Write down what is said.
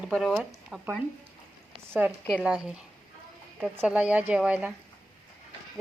बरोबर आपण सर्व केला आहे. तर चला या जेवायला.